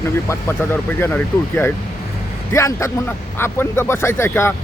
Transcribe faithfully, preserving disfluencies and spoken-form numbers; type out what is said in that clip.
नवी पाच पाच हजार रुपये देणारी टोळकी आहेत, ती आणतात म्हणून आपण ग बसायचं आहे का?